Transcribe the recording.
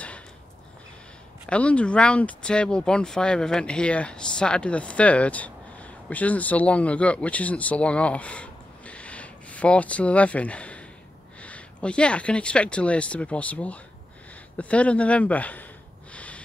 Elland Round Table Bonfire event here, Saturday the 3rd, which isn't so long ago, which isn't so long off. 4 till 11. Well, yeah, I can expect delays to be possible. The 3rd of November.